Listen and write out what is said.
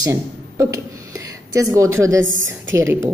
Okay, just go through this theory.